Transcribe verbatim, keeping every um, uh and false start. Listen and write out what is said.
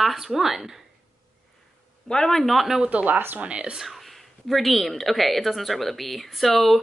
Last one. Why do I not know what the last one is? Redeemed. Okay, it doesn't start with a B. So